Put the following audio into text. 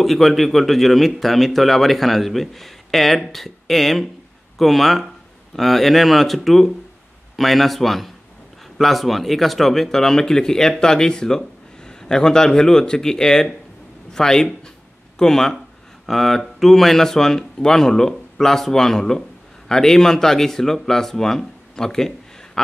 Equal to equal to 0 মিথ্যা, মিথ্যা হলে আবার এখানে আসবে। Add M coma এনের মান হচ্ছে 2 -1 +1, এই কাজটা হবে। তাহলে আমরা কি লিখি, অ্যাড তো আগেই ছিল, এখন তার ভ্যালু হচ্ছে কি add 5 comma 2 -1 1 হলো, +1 হলো, আর এই মান তো আগেই ছিল +1, ওকে।